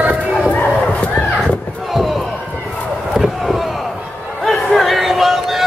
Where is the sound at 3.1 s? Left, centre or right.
Centre.